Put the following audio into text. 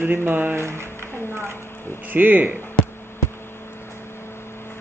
줄임말. Cannot. 그렇지.